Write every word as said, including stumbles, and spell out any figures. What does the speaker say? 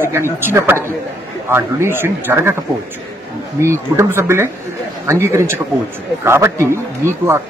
కానీ ఇచ్చినప్పటికీ ఆ డొనేషన్ జరగకపోవచ్చు, మీ కుటుంబ సభ్యులే అంగీకరించకపోవచ్చు. కాబట్టి మీకు ఆ.